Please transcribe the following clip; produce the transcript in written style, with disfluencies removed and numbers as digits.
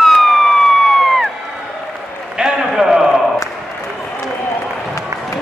Annabelle.